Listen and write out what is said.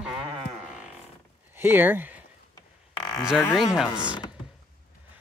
Here is our greenhouse.